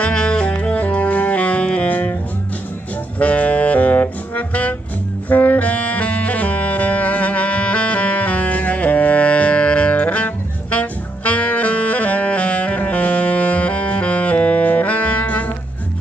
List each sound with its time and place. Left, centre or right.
0.0 s saxophone: centre; by 2.1 s left
3.2 s saxophone: left